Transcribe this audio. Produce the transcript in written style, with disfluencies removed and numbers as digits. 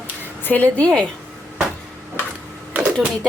ফেলে দিয়ে একটু নিতে।